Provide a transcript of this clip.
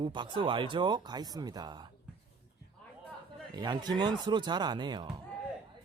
박수 알죠? 가 있습니다. 양 팀은 서로 잘 안 해요.